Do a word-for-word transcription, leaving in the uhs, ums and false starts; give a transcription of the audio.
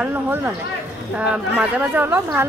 নহ'ল মানে, মাজে মাজে অলপ ভাল।